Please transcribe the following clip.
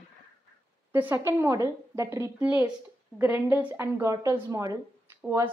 The second model that replaced Grendel's and Gortel's model was